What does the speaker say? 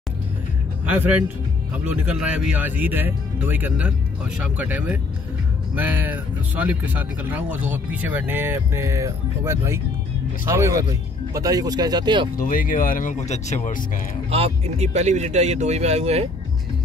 Hi friend, हम लोग निकल रहे हैं अभी। आज ईद है दुबई के अंदर और शाम का टाइम है। मैं सालिब के साथ निकल रहा हूँ और पीछे बैठे हैं अपने उबैद भाई। हाँ भाई उबैद भाई, बताइए कुछ कहना चाहते हैं आप? दुबई के बारे में कुछ अच्छे वर्ड्स कहें आप। इनकी पहली विजिट है, ये दुबई में आए हुए हैं।